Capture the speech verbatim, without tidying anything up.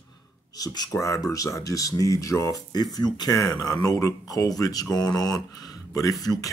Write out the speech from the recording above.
Subscribers, I just need y'all, if you can. I know the COVID's going on, but if you can.